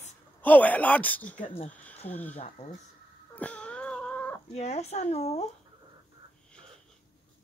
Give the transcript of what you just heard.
Oh, yeah, lads. He's getting the pony's apples. Yes, I know.